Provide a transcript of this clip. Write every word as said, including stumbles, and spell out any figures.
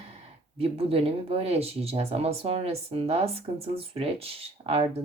Bir bu dönemi böyle yaşayacağız ama sonrasında sıkıntılı süreç ardından.